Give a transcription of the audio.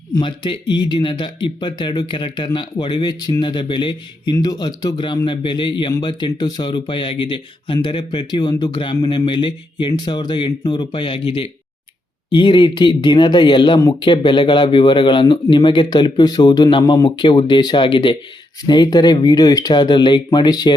ಮತ್ತು ಈ ದಿನದ 22 ಕ್ಯಾರೆಟ್ನ ಒಡವೆ ಚಿನ್ನದ ಬೆಲೆ ಇಂದು 10 ಗ್ರಾಮ್ನ ಬೆಲೆ 88,000 ರೂಪಾಯಿ ಆಗಿದೆ. ಅಂದರೆ ಪ್ರತಿಯೊಂದು ಗ್ರಾಮಿನ ಮೇಲೆ 8,800 ರೂಪಾಯಿ ಆಗಿದೆ. ಈ ರೀತಿ ದಿನದ ಎಲ್ಲ ಮುಖ್ಯ ಬೆಲೆಗಳ ವಿವರಗಳನ್ನು ನಿಮಗೆ ತಲುಪಿಸುವುದು ನಮ್ಮ ಮುಖ್ಯ ಉದ್ದೇಶ ಆಗಿದೆ. ಸ್ನೇಹಿತರೆ, ವಿಡಿಯೋ ಇಷ್ಟ ಆದರೆ ಲೈಕ್ ಮಾಡಿ, ಶೇರ್.